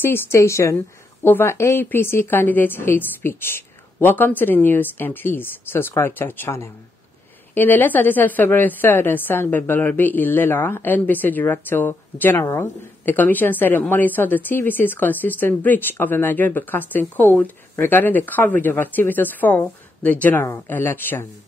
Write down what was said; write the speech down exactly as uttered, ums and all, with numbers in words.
Station over A P C candidate hate speech. Welcome to the news and please subscribe to our channel. In a letter dated February third and signed by Balarabe Ilelah, N B C Director General, the Commission said it monitored the T V C's consistent breach of the Nigerian Broadcasting Code regarding the coverage of activities for the general election.